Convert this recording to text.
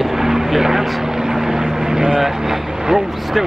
View of the house. We're all still